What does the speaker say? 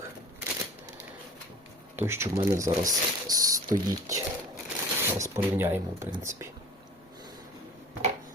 То, що в мене зараз стоїть. Зараз порівняємо, в принципі.